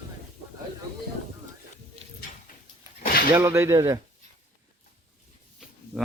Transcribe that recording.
ગેલો દઈ દેજે.